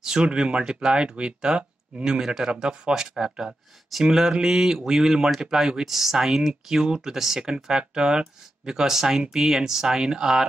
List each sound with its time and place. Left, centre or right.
0.0 s speech: centre